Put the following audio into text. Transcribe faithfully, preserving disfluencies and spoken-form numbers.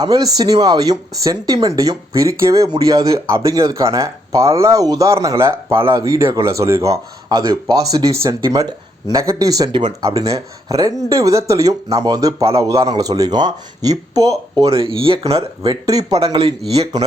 தமிழ் சினிமாவையும் சென்டிமெண்ட்டையும் பிரிக்கவே முடியாது அப்படிங்கிறதுக்கான பல உதாரணங்களை பல வீடியோக்களில் சொல்லியிருக்கோம். அது positive sentiment, negative sentiment அப்படின்னு ரெண்டு விதத்துலையும் நம்ம வந்து பல உதாரணங்களை சொல்லியிருக்கோம். இப்போ ஒரு இயக்குனர், வெற்றி படங்களின் இயக்குனர்.